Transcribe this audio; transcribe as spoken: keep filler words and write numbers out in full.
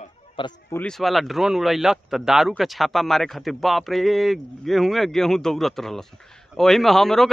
पर पुलिस वाला ड्रोन उड़ैलक त दारू के छापा मारे खातिर बाप रे गेहूँ गेहूँ दौड़त रहल। ओही में हमरो।